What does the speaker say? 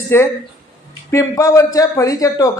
दिसते. पिंपावरच्या फळीच्या टोका.